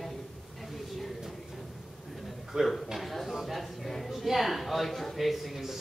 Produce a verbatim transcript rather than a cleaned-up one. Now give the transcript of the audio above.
Clear point. Yeah. I like your pacing in.